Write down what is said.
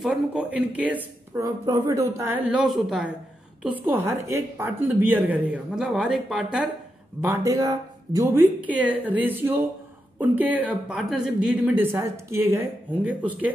Firm को in case profit होता है, लॉस होता है, तो उसको हर एक पार्टनर बियर करेगा, मतलब हर एक पार्टनर बांटेगा जो भी के रेशियो उनके पार्टनरशिप डीड में डिसाइड किए गए होंगे उसके।